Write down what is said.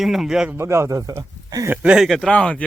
એમને બગાવતો હતો. લે કે ત્રાણ.